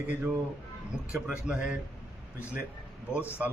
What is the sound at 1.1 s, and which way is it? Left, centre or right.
Speech, centre.